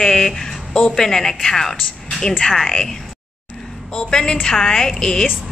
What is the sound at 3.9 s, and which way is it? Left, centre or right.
A woman's voice, left.